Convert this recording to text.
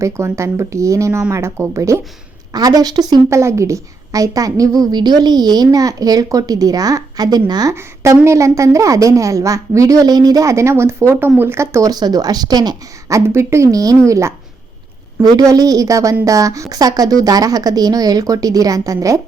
ಅಂತ ಅಂದ್ಬಿಟ್ಟು ಏನೇನೋ ಮಾಡೋಕ್ಕೆ ಹೋಗ್ಬೇಡಿ. ಆದಷ್ಟು ಸಿಂಪಲಾಗಿಡಿ, ಆಯಿತಾ? ನೀವು ವಿಡಿಯೋಲಿ ಏನು ಹೇಳ್ಕೊಟ್ಟಿದ್ದೀರಾ ಅದನ್ನು ತಮ್ನೇಲ್ ಅಂತಂದರೆ ಅದೇನೇ ಅಲ್ವಾ? ವಿಡಿಯೋಲಿ ಏನಿದೆ ಅದನ್ನು ಒಂದು ಫೋಟೋ ಮೂಲಕ ತೋರಿಸೋದು ಅಷ್ಟೇ, ಅದು ಬಿಟ್ಟು ಇನ್ನೇನೂ ಇಲ್ಲ. ವಿಡಿಯೋಲಿ ಈಗ ಒಂದು ಹುಕ್ಸ್ ಹಾಕೋದು, ದಾರ ಹಾಕೋದು ಏನೋ ಹೇಳ್ಕೊಟ್ಟಿದ್ದೀರಾ ಅಂತಂದರೆ.